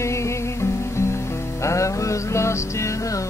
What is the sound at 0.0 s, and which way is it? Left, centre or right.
Music, left.